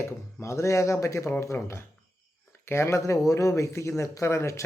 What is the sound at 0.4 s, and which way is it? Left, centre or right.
Speech, left.